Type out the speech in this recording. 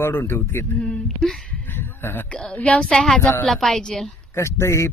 वाढून ठेवते. व्यवसाय हा जपला पाहिजे. कष्ट ही.